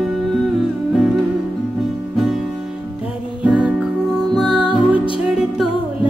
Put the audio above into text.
તારી આંખોમાં ઉછળતો.